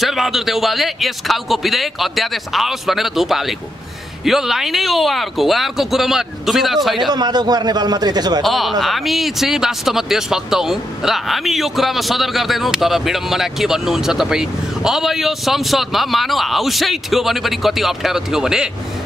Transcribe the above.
Sher Bahadur देउवाले yes खालको विधेयक अध्यादेश आओस् भनेर धुप हालेको यो लाइनै हो उहाँहरूको कुरोमा दुविधा छैन। माधव कुमार नेपाल मात्रै त्यसो भए हामी चाहिँ वास्तवमा देशभक्त हौँ र हामी यो कुरामा सदर गर्दैनौँ। तर विडम्बना के भन्नुहुन्छ तपाईँ, अब यो संसदमा मानव हाउसै थियो भने पनि कति अप्ठ्यारो थियो भने।